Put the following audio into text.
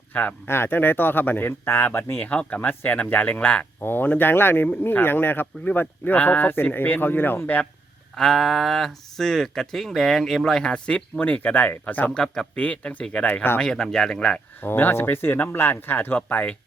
ครับ จังไดต่อครับบัดนี้ เห็นตาบัดนี้เฮาก็มาแช่น้ำยาเร่งราก อ๋อน้ำยางรากนี่มี ครับ อหย่างแน่ครับหรือว่าเขาเป็นไอ้ของเขาอยู่แล้ว แบบซื้อกระทิงแดงM150มื้อนี้ก็ได้ ผสมกับกะปิจังซี่ก็ได้ครับ ครับ มาเฮ็ดน้ำยาเร่งราก อ๋อ หรือเฮาสิไปซื้อน้ำร้านค้าทั่วไป